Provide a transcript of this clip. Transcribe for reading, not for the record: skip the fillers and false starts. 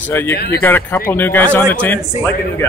You got a couple new guys on the team? Like a new guy.